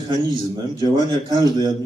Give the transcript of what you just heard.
Mechanizmem działania każdej administracji.